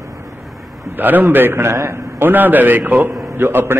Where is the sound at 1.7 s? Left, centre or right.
Right.